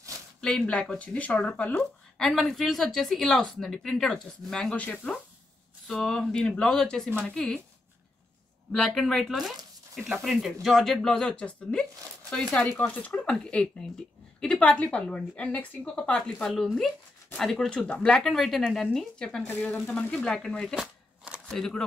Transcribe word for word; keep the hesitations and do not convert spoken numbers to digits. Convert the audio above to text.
Plain black వచ్చింది shoulder పళ్ళు. And మనకి ఫ్రిల్స్ వచ్చేసి ఇలా వస్తుందండి, ప్రింటెడ్ వచ్చేస్తుంది మ్యాంగో షేప్లో. సో దీని బ్లౌజ్ వచ్చేసి మనకి బ్లాక్ అండ్ వైట్లోనే ఇట్లా ప్రింటెడ్ జార్జెట్ బ్లౌజే వచ్చేస్తుంది. సో ఈ శారీ కాస్ట్ వచ్చి కూడా మనకి ఎయిట్ నైంటీ. ఇది పార్ట్లీ పళ్ళు అండి. అండ్ నెక్స్ట్ ఇంకొక పార్ట్లీ పళ్ళు ఉంది, అది కూడా చూద్దాం. Black and white అండి అన్నీ చెప్పాను కదా, ఈరోజంతా మనకి బ్లాక్ అండ్ వైటే. సో ఇది కూడా.